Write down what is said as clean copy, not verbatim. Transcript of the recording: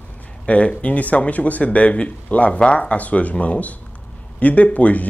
Inicialmente você deve lavar as suas mãos e depois de